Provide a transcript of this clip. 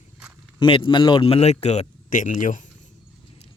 เม็ดมันหล่นมันเลยเกิดเต็มอยู่